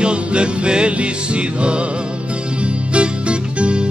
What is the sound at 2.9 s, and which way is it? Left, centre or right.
Music, right.